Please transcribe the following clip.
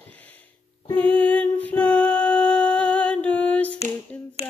In Flanders, in